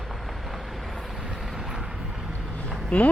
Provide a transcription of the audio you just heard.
Ну.